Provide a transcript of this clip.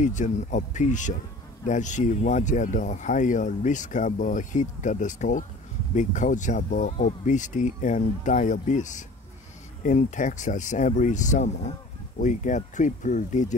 Prison official that she was at a higher risk of a heat stroke because of obesity and diabetes. In Texas, every summer, we get triple digit.